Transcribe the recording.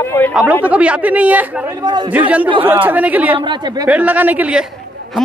आप लोग तो कभी आते नहीं है जीव जंतु को सुरक्षा देने के लिए, पेड़ लगाने के लिए। हम।